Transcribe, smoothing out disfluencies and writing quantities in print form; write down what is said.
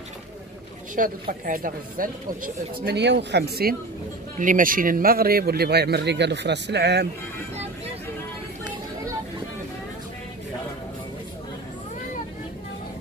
شو هذا ال pack هذا غزال 58، اللي ماشيين المغرب واللي بغى يعمل regalo في راس العام.